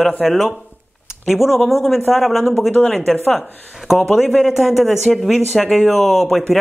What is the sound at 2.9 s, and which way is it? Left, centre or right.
Speech, centre.